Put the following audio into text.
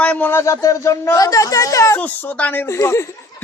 মোনাজাতের জন্য সুস্থ দানের।